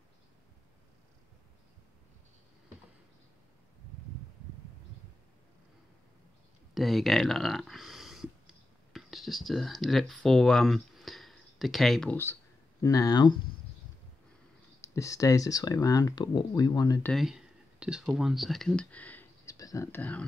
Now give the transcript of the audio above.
There you go, like that. It's just a lip for the cables. Now, this stays this way round, but what we want to do, just for 1 second, is put that down.